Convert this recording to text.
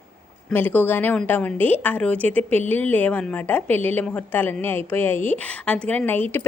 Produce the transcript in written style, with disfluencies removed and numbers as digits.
మెలకువగానే ఉంటామండి. ఆ రోజైతే పెళ్ళిళ్ళు లేవన్నమాట. పెళ్ళిళ్ళ ముహూర్తాలన్నీ అయిపోయాయి. అందుకనే నైట్.